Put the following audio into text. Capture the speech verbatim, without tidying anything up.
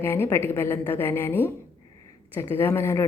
కానీ పటిక బెల్లంతో కానీ అని చక్కగా మనం.